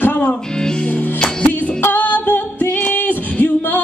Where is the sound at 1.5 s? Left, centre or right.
Left.